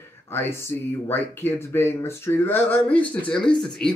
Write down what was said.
I see white kids being mistreated. At least it's equal.